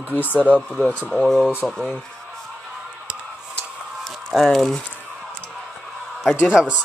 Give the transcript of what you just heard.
Grease that up with like some oil or something. And I did have a